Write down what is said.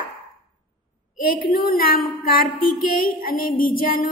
એકનું નામ કાર્તિકેય અને બીજાનું